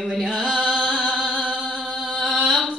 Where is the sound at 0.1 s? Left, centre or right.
Right.